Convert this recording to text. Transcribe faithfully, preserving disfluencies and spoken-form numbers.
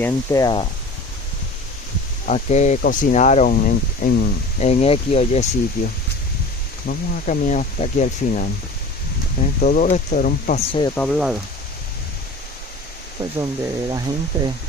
A, a qué cocinaron en, en, en X o Y sitio. Vamos a caminar hasta aquí al final. Eh, todo esto era un paseo tablado, pues donde la gente